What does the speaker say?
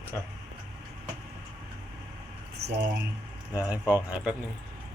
ครับ ฟอง นะให้ฟองหายแป๊บนึง